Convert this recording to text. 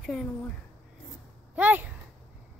Channel. Okay.